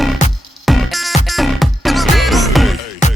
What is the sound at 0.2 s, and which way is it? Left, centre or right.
Music, centre.